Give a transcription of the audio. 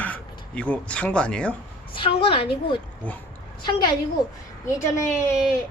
이거 산 거 아니에요? 산 건 아니고 산 게 아니고 예전에.